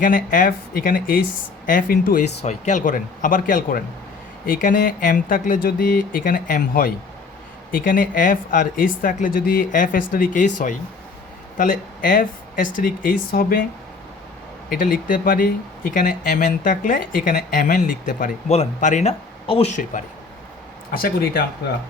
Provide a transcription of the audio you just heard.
এখানে এফ, এখানে H, F into H হয়। খেয়াল করেন, আবার খেয়াল করেন, এখানে এম থাকলে যদি এখানে এম হয়, এখানে F R H থাকলে যদি F asterisk H হয়, তাহলে F asterisk H হবে, এটা লিখতে পারি। এখানে এম এন থাকলে এখানে এম এন লিখতে পারি। বলেন, পারি না? অবশ্যই পারি। আশা করি এটা আপনারা।